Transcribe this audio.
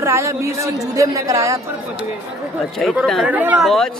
राजा वीर सिंह जूदेव ने कराया था। अच्छा, इतना बहुत।